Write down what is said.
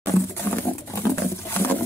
(no speech)